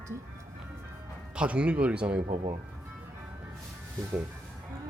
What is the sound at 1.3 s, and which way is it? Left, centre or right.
Speech, centre.